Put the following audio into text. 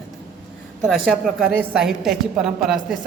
तर अशा प्रकारे साहित्याची परंपरा असते.